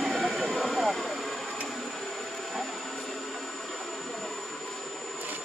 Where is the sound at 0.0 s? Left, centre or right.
Centre.